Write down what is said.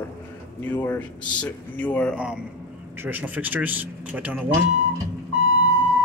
Newer traditional fixtures, quite down to 1.